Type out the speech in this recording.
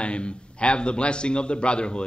Have the blessing of the brotherhood.